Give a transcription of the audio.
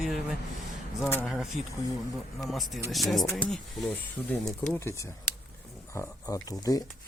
Зараз графіткою намастили шестерні. Воно сюди не крутиться, а туди.